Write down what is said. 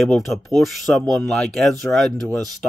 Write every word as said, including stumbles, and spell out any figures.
Able to push someone like Ezra into a